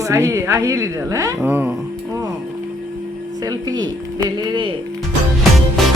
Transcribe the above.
আহিলি হে। অঁ। অঁ, চেলফি বেলেৰে।